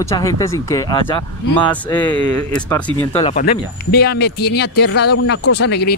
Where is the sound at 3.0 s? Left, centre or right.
Centre.